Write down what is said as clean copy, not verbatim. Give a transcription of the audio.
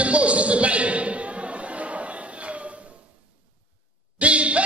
The most is the Bible. The